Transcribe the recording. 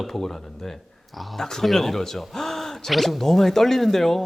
폭을 하는데 딱 그래요? 서면 이러죠. "헉, 제가 지금 너무 많이 떨리는데요.